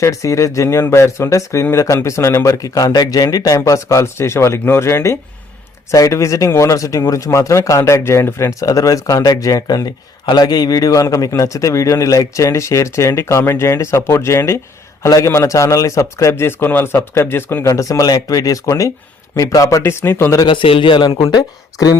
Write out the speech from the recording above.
Serious genuine buyers ఉంటే screen మీద కనిపిస్తున్న నెంబర్కి కాంటాక్ట్ చేయండి. టైంపాస్ కాల్స్ చేసే వాళ్ళు ఇగ్నోర్ చేయండి. Site visiting, owner sitting గురించి మాత్రమే కాంటాక్ట్ చేయండి friends, otherwise contact చేయకండి. అలాగే ఈ వీడియో కనుక మీకు నచ్చితే వీడియోని లైక్ చేయండి, షేర్ చేయండి, కామెంట్ చేయండి, సపోర్ట్ చేయండి. అలాగే మన ఛానల్ని సబ్స్క్రైబ్ చేసుకొని వాళ్ళు సబ్స్క్రైబ్ చేసుకుని గంట సింబల్ని యాక్టివేట్ చేసుకోండి. మీ ప్రాపర్టీస్ని తొందరగా సేల్ చేయాలనుకుంటే స్క్రీన్.